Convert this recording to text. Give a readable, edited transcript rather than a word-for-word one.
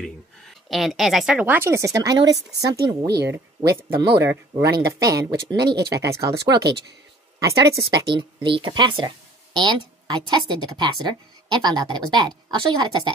And as I started watching the system, I noticed something weird with the motor running the fan, which many HVAC guys call the squirrel cage. I started suspecting the capacitor, and I tested the capacitor and found out that it was bad. I'll show you how to test that.